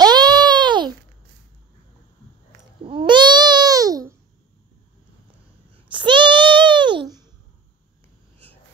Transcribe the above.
A B C.